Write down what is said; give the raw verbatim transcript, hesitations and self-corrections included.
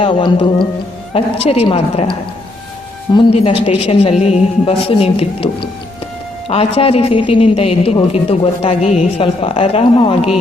ಒಂದು ಅಚ್ಚರಿ ಮಾತ್ರ. ಮುಂದಿನ ಸ್ಟೇಷನ್ನಲ್ಲಿ ಬಸ್ಸು ನಿಂತಿತ್ತು. ಆಚಾರಿ ಸೀಟಿನಿಂದ ಎದ್ದು ಹೋಗಿದ್ದು ಗೊತ್ತಾಗಿ ಸ್ವಲ್ಪ ಆರಾಮವಾಗಿ.